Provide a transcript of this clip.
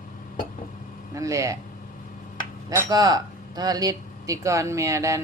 นั่นแหละ แล้วก็ Ta lite grann med den.